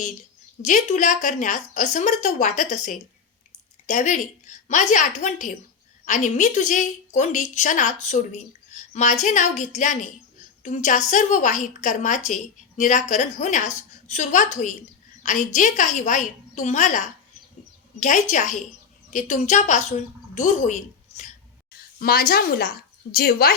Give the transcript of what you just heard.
जे तुला करण्यास असमर्थ वाटत असेल त्यावेळी माझी आठवण ठेव आणि मी तुझे कोंडी क्षणात सोडवीन. माझे नाव घेतल्याने तुमच्या सर्व वाईट कर्माचे निराकरण होण्यास सुरुवात होईल आणि जे काही वाईट तुम्हाला घ्यायचे आहे ते तुमच्यापासून दूर होईल. माझ्या मुला, जेव्हा.